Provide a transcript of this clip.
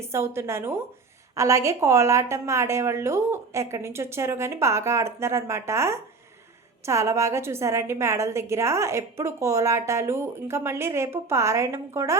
Miss అవుతున్నాను. అలాగే కోలాటం ఆడేవాళ్ళు ఎక్కడి నుంచి వచ్చారో కానీ బాగా ఆడుతున్నారనమాట. చాలా బాగా చూసారండి మేడల దగ్గర. ఎప్పుడు కోలాటాలు, ఇంకా మళ్ళీ రేపు పారాయణం కూడా.